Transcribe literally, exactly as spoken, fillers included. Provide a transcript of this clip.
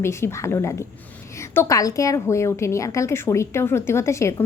বেশি ভালো লাগে। তো কালকে আর হয়ে ওঠেনি, আর কালকে শরীরটাও সত্যি কথা সেরকম।